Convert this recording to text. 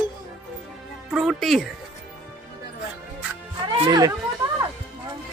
Frooti ले ले।